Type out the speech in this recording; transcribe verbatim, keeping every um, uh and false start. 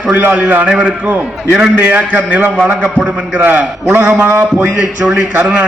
தொழிலாளிகள் அனைவருக்கும் இரண்டு ஏக்கர் நிலம் வழங்கப்படும் என்கிற உலகமாக பொய்யை சொல்லி கருணா.